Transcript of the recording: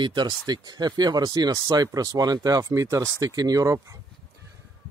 Meter stick. Have you ever seen a cypress 1.5 meter stick in Europe?